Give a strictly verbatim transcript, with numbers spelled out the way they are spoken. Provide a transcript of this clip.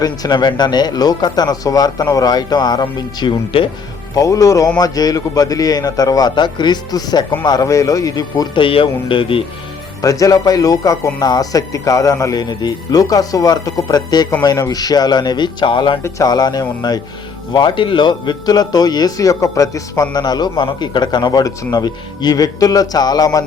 స్వీకరించిన వెంటనే లూకా తన సువార్తను వ్రాయటం ఆరంభించి ఉంటే, పౌలు రోమా జైలుకు బదిలీ అయిన తర్వాత క్రీస్తు శకం అరవైలో ఇది పూర్తయ్యే ఉండేది. ప్రజలపై లూకాకున్న ఆసక్తి కాదనలేనిది. లూకా సువార్తకు ప్రత్యేకమైన విషయాలు అనేవి చాలా అంటే చాలానే ఉన్నాయి. వాటిల్లో వ్యక్తులతో యేసు యొక్క ప్రతిస్పందనలు మనకు ఇక్కడ కనబడుచున్నవి. ఈ వ్యక్తుల్లో చాలామంది.